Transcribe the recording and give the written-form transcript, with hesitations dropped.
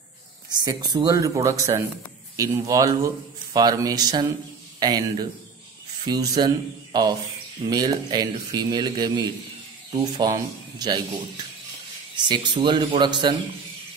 Sexual reproduction involve formation and fusion of male and female gamete to form zygote. Sexual reproduction.